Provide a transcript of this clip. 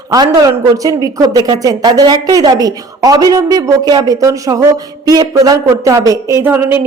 আন্দোলন করছেন, বিক্ষোভ দেখাচ্ছেন। তাদের একটাই দাবি, অবিলম্বে বকেয়া বেতন সহ পিএফ প্রদান করতে হবে। এই ধরনের।